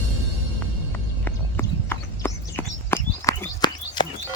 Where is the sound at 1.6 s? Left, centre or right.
Centre.